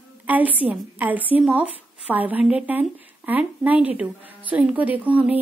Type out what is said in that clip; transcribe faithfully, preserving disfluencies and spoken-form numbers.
L C M, L C M of five hundred ten and ninety two. So इनको देखो हमने।